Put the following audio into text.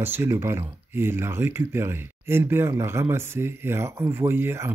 Lâché le ballon et il l'a récupéré. Elber l'a ramassé et a envoyé un